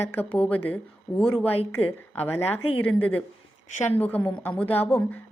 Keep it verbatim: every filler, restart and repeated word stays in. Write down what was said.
போவது ஊர்வாய்க்கு அவலாக இருந்தது. சண்முகமும் அமுதாவும்.